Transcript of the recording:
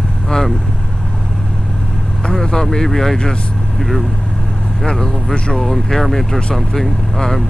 I thought maybe I just, got a little visual impairment or something.